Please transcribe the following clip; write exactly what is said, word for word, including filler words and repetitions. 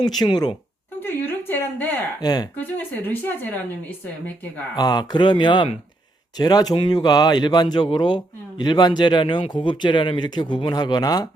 통칭으로. 통째 유럽 제라인데 예. 그 중에서 러시아 제라늄이 있어요, 몇 개가. 아, 그러면 제라 종류가 일반적으로 음. 일반 제라늄, 고급 제라늄 이렇게 구분하거나.